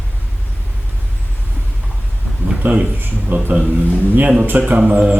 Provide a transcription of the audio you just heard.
No tak, trzeba ten. Nie no, czekam.